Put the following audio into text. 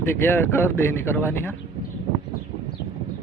ઘર દેહની કરવાની. હા.